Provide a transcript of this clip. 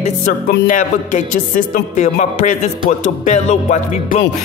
Circumnavigate your system, feel my presence, Portobello, watch me bloom.